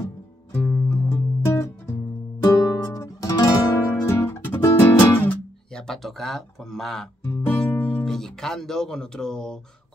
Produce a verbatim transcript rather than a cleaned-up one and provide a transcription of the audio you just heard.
Ya para tocar, pues más pellizcando con otro.